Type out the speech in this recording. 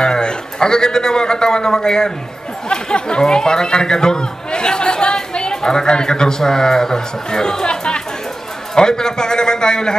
Ang gaganda ng mga katawan ng mga yan. Oh, parang kargador. Parang kargador sa, ano, sa pier. Okay, palakpakan naman tayo lahat.